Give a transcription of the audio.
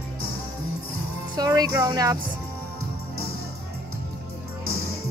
Sorry, grown-ups.